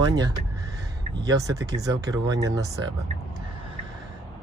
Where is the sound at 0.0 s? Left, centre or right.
Centre.